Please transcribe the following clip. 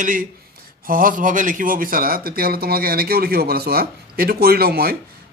সহজভাৱে লিখিব বিচাৰা, তেতিয়াহ'লে তোমালোকে এনেকৈও লিখিব পাৰা। চোৱা, এইটো কৰি লওঁ মই।